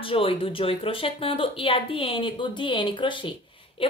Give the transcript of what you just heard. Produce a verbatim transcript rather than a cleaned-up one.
Joy do Joy Crochetando e a Diene do Diene Crochê. Eu